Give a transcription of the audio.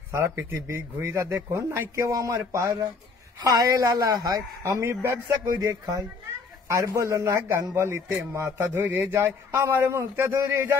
সারা পৃথিবী ঘুইরা দেখো নাই কেউ আমার পাড়া। হায় লালা হায়, আমি ব্যবসা করে খাই। আর বলো না গান বলিতে মাথা ধরে যায়, আমার মুখটা ধরে যায়।